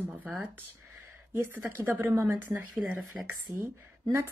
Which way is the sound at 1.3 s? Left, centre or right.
Right.